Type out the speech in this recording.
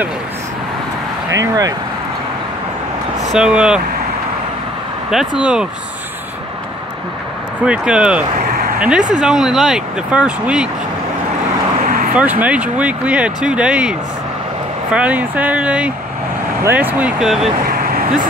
Levels. Ain't right. So that's a little quick, and this is only like the first week, first major week. We had 2 days, Friday and Saturday. Last week of it. This